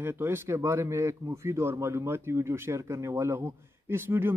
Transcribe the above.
है, तो इसके बारे में एक मुफीद और मालूमाती वीडियो शेयर करने वाला हूँ। इस वीडियो।